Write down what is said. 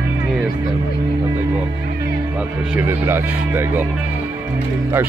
Nie jestem, dlatego warto się wybrać tego. Także.